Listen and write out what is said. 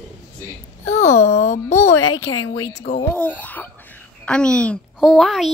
Oh boy, I can't wait to go. Hawaii.